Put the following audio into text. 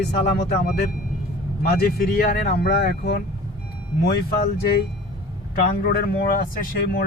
সালামতে আমাদের মাঝে ফিরিয়ে আনেন। আমরা এখন মহিপাল যেই ট্রাঙ্ক রোডের মোড় আছে সেই মোড়ে।